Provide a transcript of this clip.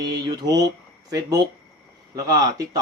YouTube Facebook แล้วก็ TikTok.